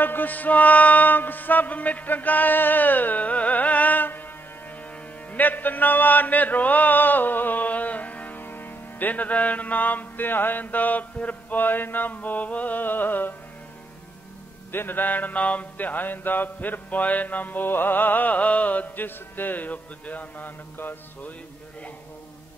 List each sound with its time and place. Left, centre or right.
0.0 s music: left
5.3 s mantra: left
9.1 s music: left
14.7 s music: left